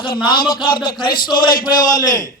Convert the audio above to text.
నామకార్థ క్రైస్తవులు అయిపోయే వాళ్ళే.